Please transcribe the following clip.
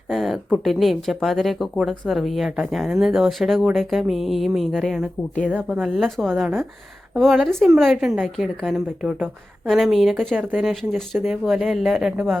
പുട്ടിന്റെയും ചപ്പാത്തിയുടെയൊക്കെ കൂടെ സെർവ് ചെയ്യാം കേട്ടോ. ഞാനിന്ന് ദോശയുടെ കൂടെയൊക്കെ ഈ മീൻകറിയാണ് കൂട്ടിയത്. അപ്പോൾ നല്ല സ്വാദാണ്. അപ്പോൾ വളരെ സിമ്പിളായിട്ട് ഉണ്ടാക്കിയെടുക്കാനും പറ്റും കേട്ടോ. അങ്ങനെ മീനൊക്കെ ചേർത്തതിന് ശേഷം ജസ്റ്റ് ഇതേപോലെ എല്ലാ രണ്ട് ഭാഗം.